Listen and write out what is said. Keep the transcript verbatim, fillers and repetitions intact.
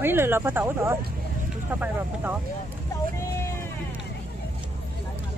Mấy lời là bắt đầu rồi, các bạn là bắt đầu.